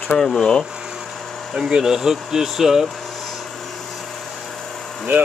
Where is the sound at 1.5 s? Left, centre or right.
Centre.